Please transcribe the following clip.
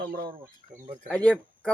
अरे।